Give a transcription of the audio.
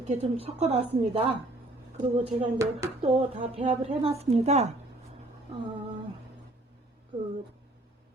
이렇게 좀 섞어놨습니다. 그리고 제가 이제 흙도 다 배합을 해놨습니다.